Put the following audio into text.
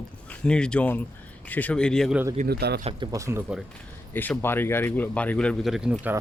নির্জন সেসব এরিয়াগুলোতে কিন্তু তারা থাকতে পছন্দ করে। এসব বাড়িগুলোর ভিতরে কিন্তু তারা।